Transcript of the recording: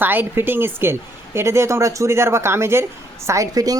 Side fitting scale. এটা দিয়ে তোমরা চুড়িদার বা কামিজের সাইড ফিটিং।